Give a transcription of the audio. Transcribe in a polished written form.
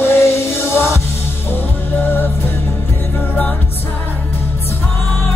Way you are, oh love, when the river runs high, it's hard.